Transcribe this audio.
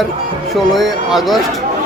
16ই August.